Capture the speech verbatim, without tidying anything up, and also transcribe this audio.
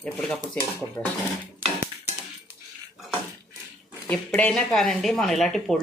ఎప్పటికప్పుడు చేసుకోవడం ఫ్రెష్. ఎప్పుడైనా కానండి, మనం ఇలాంటి పొడి.